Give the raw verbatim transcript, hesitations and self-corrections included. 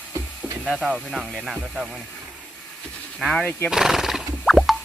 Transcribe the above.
เห็นแล้วเศร้าพี่น้องเรียนน้ำแล้วเศร้ามื้อนี้ หนาวได้เก็บเลย